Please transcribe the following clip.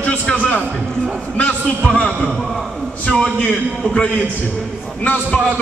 Хочу сказати, нас тут багато сьогодні українців, нас багато.